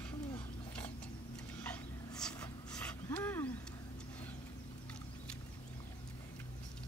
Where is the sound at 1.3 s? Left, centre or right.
Centre.